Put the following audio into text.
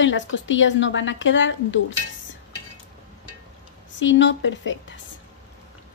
En las costillas no van a quedar dulces, sino perfectas.